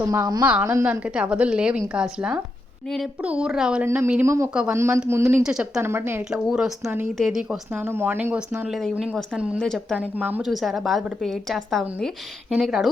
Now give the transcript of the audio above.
మా అమ్మ ఆనందానికైతే అవధులు లేవు ఇంకా అసలు. నేను ఎప్పుడు ఊరు రావాలన్నా మినిమం ఒక 1 మంత్ ముందు నుంచే చెప్తాను అనమాట. నేను ఇట్లా ఊరు వస్తున్నాను, ఈ తేదీకి వస్తున్నాను, మార్నింగ్ వస్తున్నాను లేదా ఈవినింగ్ వస్తున్నాను ముందే చెప్తాను. ఇంక మా అమ్మ చూసారా బాధపడిపోయి ఏడ్ చేస్తూ ఉంది. నేను ఇక్కడ.